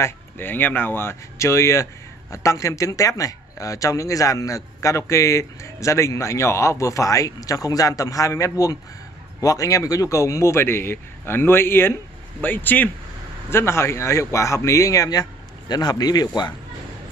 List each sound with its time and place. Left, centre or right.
0.0 s speech: left
13.5 s speech: left